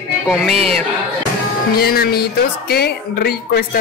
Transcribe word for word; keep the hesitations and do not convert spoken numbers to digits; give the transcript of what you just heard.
Comer. Miren, amiguitos, qué rico está.